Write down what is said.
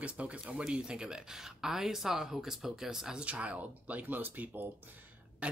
Hocus Pocus, and what do you think of it? I saw Hocus Pocus as a child, like most people.